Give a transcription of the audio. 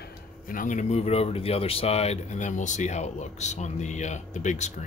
And I'm going to move it over to the other side, and then we'll see how it looks on the big screen.